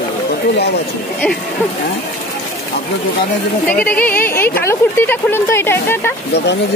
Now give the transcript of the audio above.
কত লাভ আছে। হ্যাঁ, আপনার দোকানে দেখি দেখি, এই কালো কুর্তিটা খুলুন তো, এটা এটা দোকানে।